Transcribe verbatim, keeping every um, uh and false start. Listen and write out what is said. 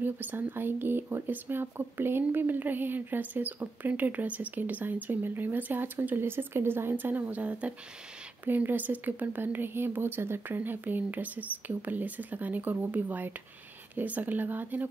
पसंद आएगी। और इसमें आपको प्लेन भी मिल रहे हैं ड्रेसेस और प्रिंटेड ड्रेसेस के डिज़ाइंस भी मिल रहे हैं। वैसे आजकल जो लेसेस के डिज़ाइंस हैं ना वो ज़्यादातर प्लेन ड्रेसेस के ऊपर बन रहे हैं। बहुत ज़्यादा ट्रेंड है प्लेन ड्रेसेस के ऊपर लेसेस लगाने का, और वो भी वाइट लेस अगर लगा देना।